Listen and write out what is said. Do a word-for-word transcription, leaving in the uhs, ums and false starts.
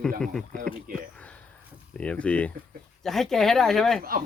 ยังให้เราไม่แก่ นี่ FC จะให้แกให้ได้ใช่ไหม เอ้า